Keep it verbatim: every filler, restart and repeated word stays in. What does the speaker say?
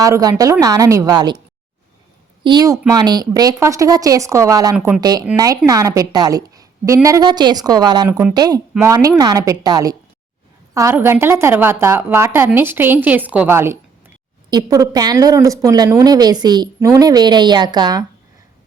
ఆరు గంటలు నాననివ్వాలి. ఈ ఉప్మాని బ్రేక్ఫాస్ట్గా చేసుకోవాలనుకుంటే నైట్ నానపెట్టాలి. డిన్నర్గా చేసుకోవాలనుకుంటే మార్నింగ్ నానపెట్టాలి. ఆరు గంటల తర్వాత వాటర్ని స్ట్రెయిన్ చేసుకోవాలి. ఇప్పుడు ప్యాన్లో రెండు స్పూన్ల నూనె వేసి, నూనె వేడయ్యాక.